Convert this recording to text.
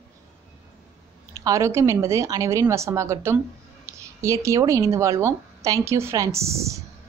ஆரோக்கியம் என்பது அனைவரின் வசமாகட்டும். இயற்கையோடு இணைந்து வாழ்வோம். Thank you friends.